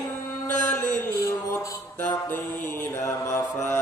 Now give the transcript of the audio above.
ইন্না লিল মুত্তাকিনা।